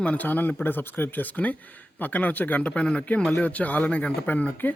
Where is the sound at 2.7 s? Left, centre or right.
Centre.